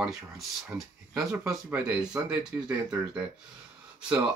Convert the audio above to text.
Here on Sunday. Those are posting my days: Sunday, Tuesday, and Thursday. So.